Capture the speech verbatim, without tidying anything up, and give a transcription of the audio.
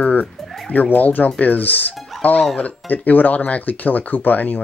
Your, your wall jump is... Oh, but it, it would automatically kill a Koopa anyway.